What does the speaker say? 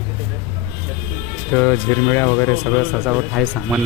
तर झिरमिळ्या वगैरे सगळं सजावट आहे सामान.